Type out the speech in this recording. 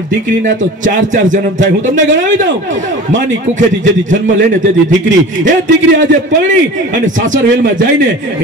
દીકરીના તો ચાર ચાર જન્મ થાય. હું તમને ગણાવી દઉં, માની કુખેથી જેથી જન્મ લઈને તેથી દીકરી, એ દીકરી આજે પરણી અને સાસરવેલમાં જઈને.